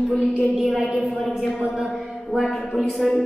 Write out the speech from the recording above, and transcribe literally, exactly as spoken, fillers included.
Polluted day by day. For example, the water pollution.